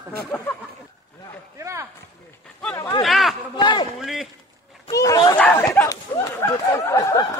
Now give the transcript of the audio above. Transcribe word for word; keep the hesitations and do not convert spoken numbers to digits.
Tira! Ah! Huli!